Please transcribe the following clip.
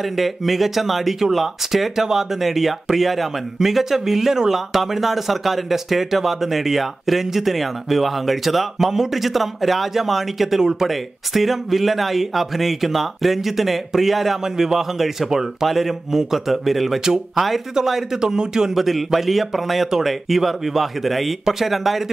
മികച്ച നടിക്കുള്ള state award നേടിയ പ്രിയാരാമൻ മികച്ച വില്ലനുള്ള തമിഴ്നാട് സർക്കാരിന്റെ സ്റ്റേറ്റ് അവാർഡ് നേടിയ രഞ്ജിത്തിനെയാണ് വിവാഹം കഴിച്ചത്. മമ്മൂട്ടി ചിത്രം രാജമാണിക്യത്തിൽ ഉൾപ്പെടെ സ്ഥിരം വില്ലനായി അഭിനയിക്കുന്ന രഞ്ജിത്തിനെ പ്രിയാരാമൻ വിവാഹം കഴിച്ചപ്പോൾ പലരും മൂക്കത്ത് വിരൽ വച്ചു. 1999 വലിയ പ്രണയത്തോടെ ഇവർ വിവാഹിതരായി. പക്ഷേ 2000.